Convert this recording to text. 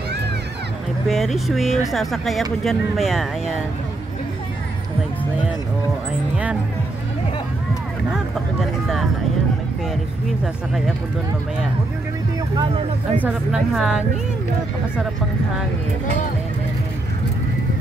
May Ferris wheel. Sasakay ako dyan mamaya. Ayan. Rides na yan. Oh, ayan. Napakaganda. Ayan, may Ferris wheel. Sasakay ako doon mamaya. Ang sarap ng hangin. Napakasarap ang hangin. Ayan, ayan, ayan, ayan.